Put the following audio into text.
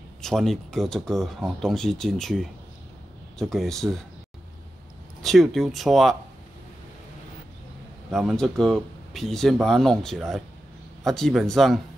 穿一个这个东西进去，这个也是手丢搓。那我们这个皮先把它弄起来，基本上。